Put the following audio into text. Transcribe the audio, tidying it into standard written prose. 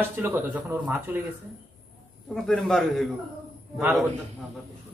ছিল কত যখন ওর মা চলে গেছে? তখন তো এরকম 12 হইব। 12 বছর। হ্যাঁ, 12 বছর।